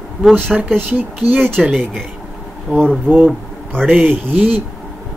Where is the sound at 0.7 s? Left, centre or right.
Right.